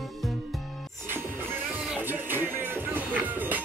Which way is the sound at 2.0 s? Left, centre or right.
Right.